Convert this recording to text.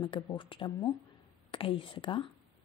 ምግቦች ደግሞ ቀይ ስጋ።